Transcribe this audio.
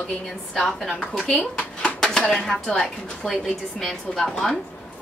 And stuff, and I'm cooking, so I don't have to like completely dismantle that one.